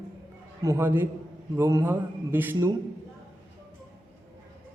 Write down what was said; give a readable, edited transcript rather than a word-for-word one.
Mahadev, Brahma, Vishnu.